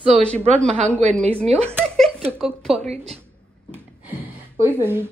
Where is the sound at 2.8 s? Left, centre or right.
Centre.